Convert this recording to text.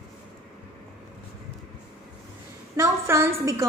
Now France become